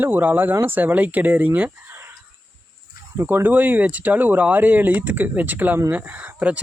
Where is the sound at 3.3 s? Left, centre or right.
Right.